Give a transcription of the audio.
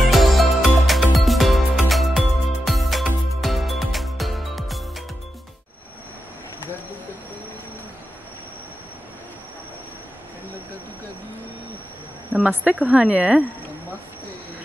Namaste, kochanie. Namaste.